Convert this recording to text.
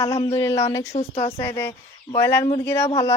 আলহামদুলিল্লাহ অনেক সুস্থ আছে। ব্রয়লার মুরগিরাও ভালো।